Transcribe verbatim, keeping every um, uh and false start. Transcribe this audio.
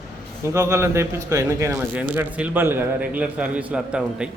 ఇంకొకళ్ళని తెప్పించుకో ఎందుకైనా మంచిగా, ఎందుకంటే సిల్బర్లు కదా, రెగ్యులర్ సర్వీసులు వస్తూ ఉంటాయి.